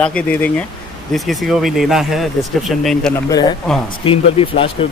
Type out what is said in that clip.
के दे देंगे। जिस किसी को भी लेना है डिस्क्रिप्शन में इनका नंबर है, स्क्रीन पर भी फ्लैश कर।